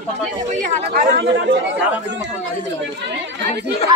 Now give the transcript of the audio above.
ये देखो ये हालत, आराम आराम से।